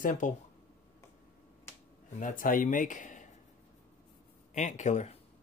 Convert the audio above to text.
Simple. And that's how you make Antkiller.